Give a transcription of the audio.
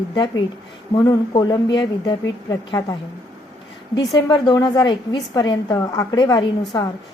विद्यापीठ म्हणून कोलंबिया विद्यापीठ प्रख्यात आहे. डिसेंबर 2021पर्यंत आकडेवारीनुसार.